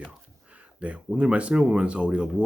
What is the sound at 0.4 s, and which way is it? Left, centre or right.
Speech, right.